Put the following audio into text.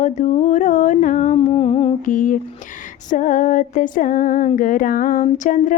અધૂરો ન મૂકીએ. સતસંગ રામચંદ્ર.